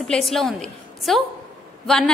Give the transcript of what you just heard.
ప్లేస్లో ఉంది. సో 1.